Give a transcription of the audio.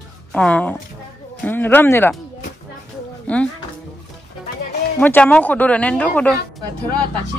อ๋อ เริ่มนี่ละ มันจะมาคุดูเลยเน้นดูคุดู